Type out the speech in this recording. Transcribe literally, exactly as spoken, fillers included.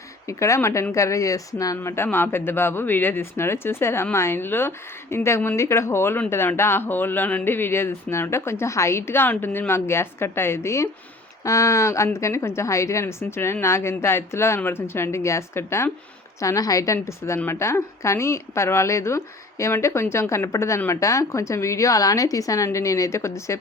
ఇక్కడ mutton curry చేస్తున్నాను అనమాట. మా పెద్ద బాబు వీడియో తీస్తున్నాడు. చూసారా, మా ఇంట్లో ఇంతకుముందు ఇక్కడ హోల్ ఉంటుంది అనమాట. ఆ హోల్లో నుండి వీడియో తీస్తున్నాను అనమాట. కొంచెం హైట్గా ఉంటుంది మాకు గ్యాస్ కట్ట ఇది, అందుకని కొంచెం హైట్గా అనిపిస్తుంది చూడండి. నాకు ఎంత ఎత్తులో కనబడుతుంది చూడండి గ్యాస్ కట్ట, చాలా హైట్ అనిపిస్తుంది అనమాట. కానీ పర్వాలేదు, ఏమంటే కొంచెం కనపడదు అనమాట. కొంచెం వీడియో అలానే తీసానండి నేనైతే కొద్దిసేపు.